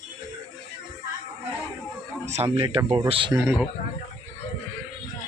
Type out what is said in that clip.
সামনে একটা বড় সিংহ।